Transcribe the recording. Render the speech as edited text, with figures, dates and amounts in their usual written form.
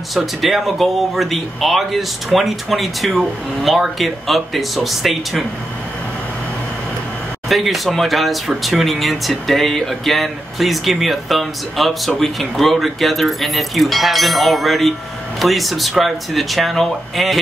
So today I'm gonna go over the August 2022 market update, so stay tuned. Thank you so much guys for tuning in today. Again, please give me a thumbs up so we can grow together, and if you haven't already, please subscribe to the channel and